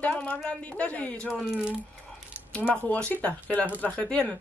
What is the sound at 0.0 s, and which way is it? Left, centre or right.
Speech, left.